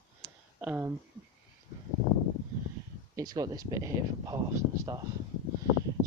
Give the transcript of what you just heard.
It's got this bit here for paths and stuff.